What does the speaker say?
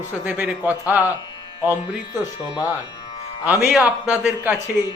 কথা অমৃত সমান। আমি আপনাদের কাছে।